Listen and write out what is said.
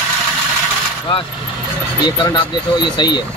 बस ये करंट आप देखो, ये सही है।